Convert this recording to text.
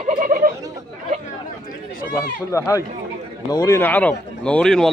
صباح الفل يا حاج، منورين يا عرب، منورين والله.